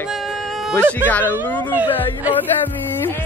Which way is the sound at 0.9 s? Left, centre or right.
Left.